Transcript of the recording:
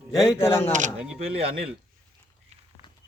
Jai Telangana. Gangipalli Anil.